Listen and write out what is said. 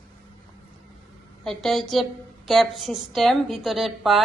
এটা হচ্ছে cap system, ভিতরের পার্ট।